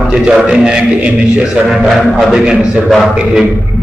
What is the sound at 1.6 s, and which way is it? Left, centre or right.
A man's voice, centre.